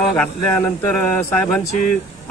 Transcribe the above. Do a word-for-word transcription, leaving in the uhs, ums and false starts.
घातल्यानंतर साहेबांशी.